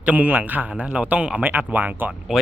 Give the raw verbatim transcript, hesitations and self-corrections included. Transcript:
จะมุงหลังคานะ เราต้องเอาไม้อัดวางก่อนโอ้ย